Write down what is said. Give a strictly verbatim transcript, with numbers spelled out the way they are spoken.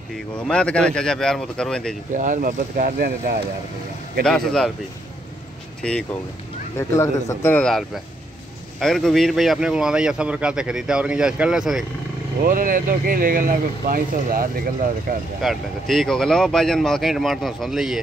ठीक हो। मैं तो कहना चाचा, प्यार मुहब्बत करो इंदे जी। प्यार मुहब्बत कर दें दस हज़ार रुपया। दस हज़ार रुपये, ठीक हो गया। एक लाख ते सत्तर हज़ार रुपये। अगर कोई वीर भाई अपने को आंदा या सफर करते खरीदा और गुंजाइश कर ले सकते। होर उन्हें तो की निकलना, कोई पाँच सौ हज़ार निकलदा ते कर। कर ले, ठीक हो गया। लो भाईजान, मालकां की डिमांड तो सुन लईए।